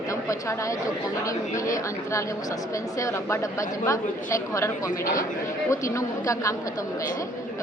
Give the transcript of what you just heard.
धम पछाड़ा है जो कॉमेडी मूवी है, अंतराल है वो सस्पेंस है और अब्बा डब्बा जब्बा like horror comedy है। वो तीनों मूवी का काम खत्म हो गया है।